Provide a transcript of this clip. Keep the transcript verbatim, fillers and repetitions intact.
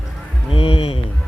นี่